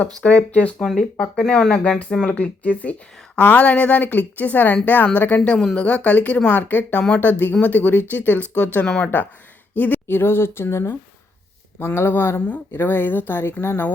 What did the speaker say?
Subscribe చేసుకోండి. పక్కనే ఉన్న గంట సింబల్ క్లిక్ చేసి ఆల్ అనేదాన్ని క్లిక్ చేశారంటే అందరికంటే ముందుగా కలికిరి మార్కెట్ టమాటా దిగుమతి గురించి తెలుసుకోవచ్చు అన్నమాట. ఇది ఈరోజు వచ్చిందను మంగళవారము 25వ తారీఖున.